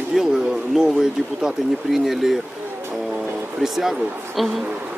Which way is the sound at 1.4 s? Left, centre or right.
Centre.